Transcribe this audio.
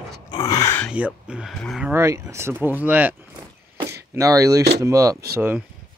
Yep. All right, simple as that. And I already loosened them up, so.